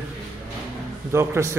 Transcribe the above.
Doctor.